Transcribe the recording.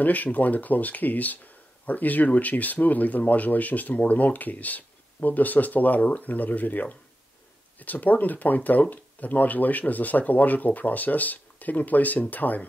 Definition going to close keys are easier to achieve smoothly than modulations to more remote keys. We'll discuss the latter in another video. It's important to point out that modulation is a psychological process taking place in time.